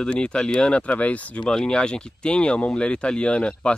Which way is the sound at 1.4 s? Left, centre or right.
Centre.